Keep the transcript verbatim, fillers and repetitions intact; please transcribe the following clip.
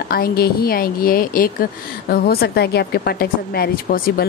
आएंगे ही आएंगे। ये एक हो सकता है कि आपके पार्टनर के साथ मैरिज पॉसिबल।